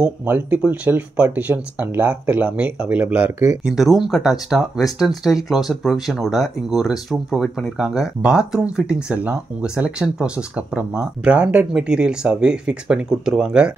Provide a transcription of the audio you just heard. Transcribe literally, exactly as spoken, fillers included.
Multiple shelf partitions and loft எல்லாமே அவைலபிளா இருக்கு. இந்த ரூம் அட்டாச்சா western style closet ப்ரொவிஷனோட இங்க ஒரு rest room provide பண்ணிருக்காங்க. பாத்ரூம் ஃபிட்டிங்ஸ் எல்லாம் உங்க செலெக்ஷன் ப்ராசஸ்க்கு அப்புறமா பிராண்டட் மெட்டீரியல்ஸாவே ஃபிக்ஸ் பண்ணி கொடுத்துருவாங்க.